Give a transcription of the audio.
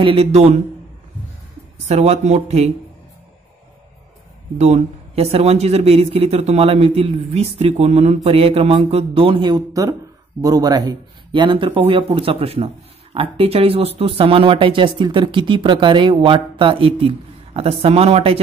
राहिलेले 2, सर्वात मोठे 2, या सर्वांची जर बेरीज केली तर तुम्हाला मिळतील 20 त्रिकोण. म्हणून पर्याय क्रमांक 2 हे उत्तर बरोबर आहे. यानंतर पाहूया पुढचा प्रश्न. 48 वस्तू समान वाटायच्या असतील तर किती प्रकारे वाटता येतील? आता समान वाटायचे.